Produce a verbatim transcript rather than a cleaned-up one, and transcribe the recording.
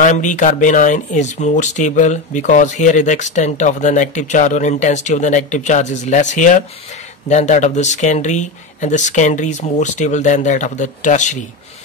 Primary carbanion is more stable because here the extent of the negative charge or intensity of the negative charge is less here than that of the secondary, and the secondary is more stable than that of the tertiary.